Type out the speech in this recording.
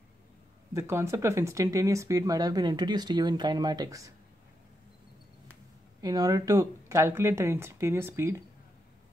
The concept of instantaneous speed might have been introduced to you in kinematics. In order to calculate the instantaneous speed,